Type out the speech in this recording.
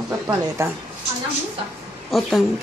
Otras paletas. Andan juntas. Oh, están.